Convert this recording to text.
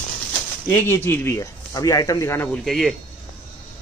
एक ये चीज़ भी है, अभी आइटम दिखाना भूल के, ये।